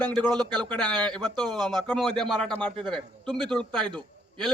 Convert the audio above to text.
ಅಂಗಡಿಗಳಲ್ಲೂ ಕೆಲವು ಕಡೆ ಇವತ್ತು ಅಕ್ರಮ ಮದ್ಯ ಮಾರಾಟ ಮಾಡ್ತಿದ್ದಾರೆ, ತುಂಬಿ ತುಳುಕ್ತಾ ಇದ್ದು. ಎಲ್ಲಿ.